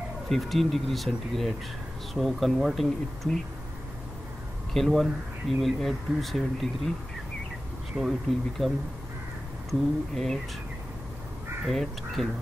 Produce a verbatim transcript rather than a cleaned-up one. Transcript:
fifteen degrees centigrade. So converting it to Kelvin, we will add two seventy-three, so it will become two eight eight Kelvin.